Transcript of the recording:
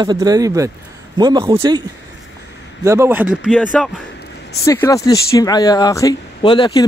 الدراري بان. المهم اخوتي دابا واحد البياسه C-Classe اللي شتي معايا أخي، ولكن.